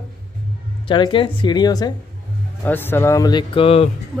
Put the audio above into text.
चढ़ के सीढ़ियों से। अस्सलाम वालेकुम।